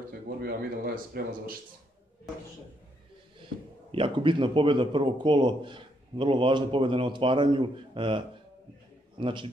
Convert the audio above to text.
Borbi, a mi idemo dalje se spremamo za Vršac. Jako bitna pobeda, prvo kolo, vrlo važna pobeda na otvaranju. Znači,